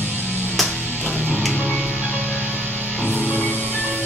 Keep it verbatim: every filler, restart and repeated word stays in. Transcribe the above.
(no speech)